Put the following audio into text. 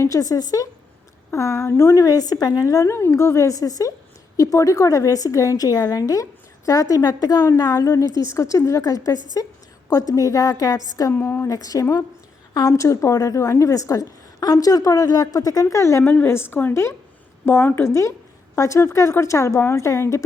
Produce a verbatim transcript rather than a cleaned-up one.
చేసేసి నూనె వేసి పెనంలోను ఇంగువ వేసేసి ఈ పొడి కూడా వేసి గ్రైండ్ చేయాలండి. తర్వాత ఈ మెత్తగా ఉన్న ఆలూని తీసుకొచ్చి ఇందులో కలిపేసేసి కొత్తిమీర, క్యాప్సికము, నెక్స్ట్ ఏమో ఆమ్చూర్ పౌడరు అన్నీ వేసుకోవాలి. ఆమ్చూర్ పౌడర్ లేకపోతే కనుక లెమన్ వేసుకోండి, బాగుంటుంది. పచ్చిమిరపకాయలు కూడా చాలా బాగుంటాయండి.